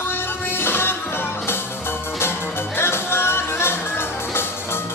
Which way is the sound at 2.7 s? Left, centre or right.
Left.